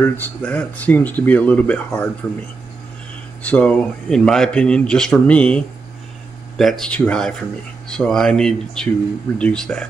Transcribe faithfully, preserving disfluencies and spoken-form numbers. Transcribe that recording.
That seems to be a little bit hard for me. So in my opinion, just for me, that's too high for me. So I need to reduce that.